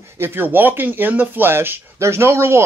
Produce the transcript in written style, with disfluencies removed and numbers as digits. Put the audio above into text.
If you're walking in the flesh, there's no reward.